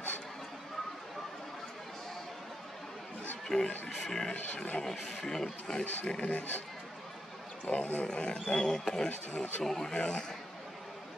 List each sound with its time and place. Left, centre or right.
3.4 s speech: centre
7.7 s speech: left
8.5 s speech: centre
9.1 s speech: left
9.6 s speech: centre